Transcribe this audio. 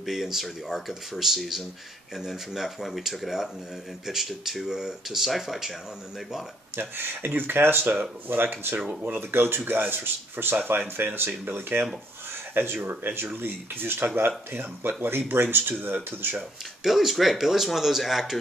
Be and sort of the arc of the first season. And then from that point, we took it out and pitched it to Sci-Fi Channel, and then they bought it. Yeah, and you've cast what I consider one of the go-to guys for sci-fi and fantasy, in Billy Campbell, as your lead. Could you just talk about him, what he brings to the show? Billy's great. Billy's one of those actors.